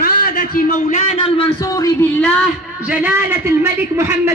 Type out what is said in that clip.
إرادة مولانا المنصور بالله جلالة الملك محمد.